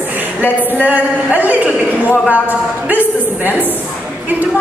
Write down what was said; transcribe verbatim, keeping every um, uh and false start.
Let's learn a little bit more about business events in Dubai.